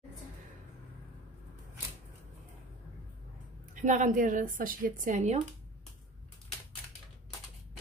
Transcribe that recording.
هنا غندير ال sachet الثانية.